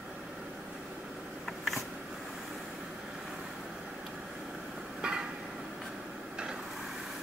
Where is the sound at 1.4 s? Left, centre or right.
Centre.